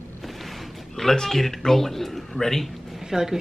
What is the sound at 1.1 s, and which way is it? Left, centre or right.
Speech, centre.